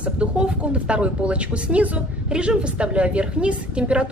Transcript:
В духовку, на вторую полочку снизу. Режим выставляю вверх-вниз, температуру.